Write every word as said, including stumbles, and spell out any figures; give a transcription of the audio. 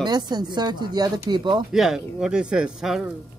Miss and sir to the other people. Yeah, what is it, sir?